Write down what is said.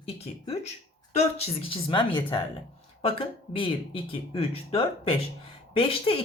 2, 3, 4 çizgi çizmem yeterli. Bakın 1, 2, 3, 4, 5. 5'te.